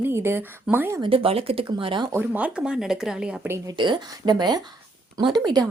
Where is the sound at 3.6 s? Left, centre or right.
Right.